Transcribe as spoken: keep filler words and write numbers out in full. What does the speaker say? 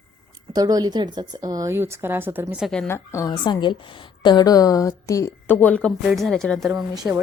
तो डोली थ्रेडचाच यूज करा असं तर मी सगळ्यांना सांगेल. तर ती तो गोल कंप्लीट झाल्याच्यानंतर मग मी शेवट.